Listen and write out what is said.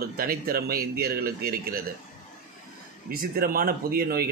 தனித்திறமை இந்தியர்களுக்கு இருக்கிறது. விசித்திரமான புதிய நோய்கள்.